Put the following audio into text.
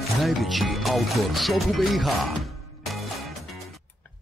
Najveći outdoor shop u BiH.